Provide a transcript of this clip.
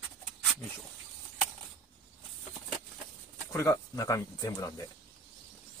よいしょ。これが中身全部なんで。